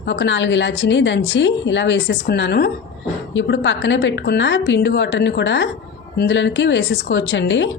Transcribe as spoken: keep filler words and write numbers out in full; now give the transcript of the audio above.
ఒక నాలుగు ఇలాచీని దంచి ఇలా వేసేసుకున్నాను. ఇప్పుడు పక్కనే పెట్టుకున్న పిండి వాటర్ని కూడా ఇందులోనికి వేసేసుకోవచ్చండి.